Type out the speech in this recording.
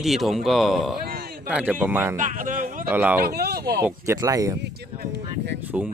ที่ถมก็ น่าจะประมาณ ราวๆ6-7 ไร่ครับ สูง